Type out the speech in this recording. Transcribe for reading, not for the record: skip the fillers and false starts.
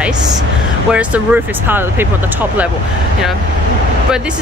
Whereas the roof is part of the people at the top level, you know. But this